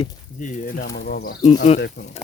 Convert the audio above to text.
জি, এটা আমার বাবা আছে এখনো।